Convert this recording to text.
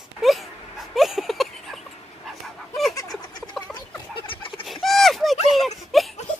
Foi.